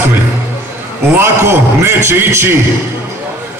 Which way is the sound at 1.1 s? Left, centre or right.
Right.